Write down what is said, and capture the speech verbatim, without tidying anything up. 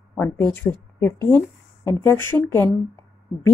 On page fifteen, infection can be.